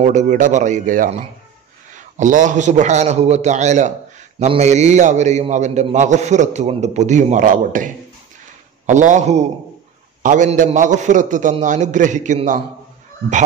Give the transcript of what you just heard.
വിട പറയുകയാണ്. അല്ലാഹു സുബ്ഹാനഹു വ തആല നമ്മെ എല്ലാവരെയും അവന്റെ മഗ്ഫിറത്ത് കൊണ്ട് പൊതിയുമാറാവട്ടെ. അള്ളാഹു അവന്റെ മഗ്ഫിറത്ത് തന്ന് അനുഗ്രഹിക്കുന്ന.